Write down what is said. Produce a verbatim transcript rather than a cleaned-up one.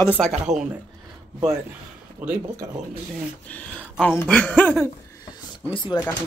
Other side got a hole in it, but well, they both got a hole in it. Damn. Um, let me see what I got from.